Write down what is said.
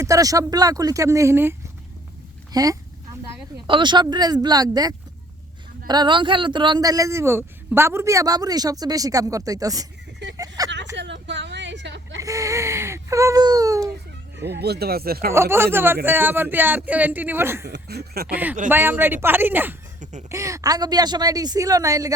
তোরা সব ব্ল্যাক হলি কেমনে এখানে? হ্যাঁ, ওকে সব ড্রেস ব্ল্যাক দেখ। ওরা রং খেললে তো রং দিলে দিব। বাবুর বিয়া, বাবুর এই সবচেয়ে বেশি কাম করতে হইতাছে। বাবু। ও বুঝতে পারছে। ও বুঝতে পারছে আমার বিয়া আর কেউ এন্টি নিব না। ভাই, আমরা এটি পারি না। আগে বিয়ার সময় এটি ছিল না। এর।